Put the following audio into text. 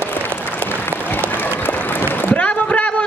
Браво, браво!